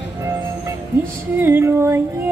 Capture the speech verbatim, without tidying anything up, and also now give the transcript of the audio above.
你是落叶。